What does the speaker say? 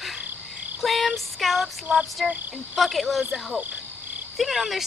Clams, scallops, lobster, and bucket loads of hope. It's even on their